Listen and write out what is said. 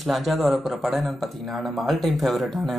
அஞ்சாவது வரப்போகிற படம் என்னன்னு பார்த்தீங்கன்னா நம்ம ஆல் டைம் ஃபேவரட்டான